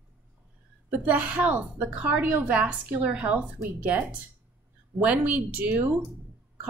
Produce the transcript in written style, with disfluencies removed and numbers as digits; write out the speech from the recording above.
But the health, the cardiovascular health we get when we do